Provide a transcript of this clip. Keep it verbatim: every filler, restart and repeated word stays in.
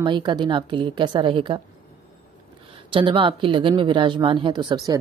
मई का दिन आपके लिए कैसा रहेगा? चंद्रमा आपकी लगन में विराजमान है तो सबसे।